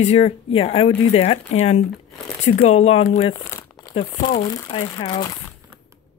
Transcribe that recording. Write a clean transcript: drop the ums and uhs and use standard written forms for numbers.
Easier, yeah, I would do that. And to go along with the phone, I have